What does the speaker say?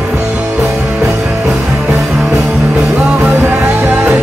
Long as I got.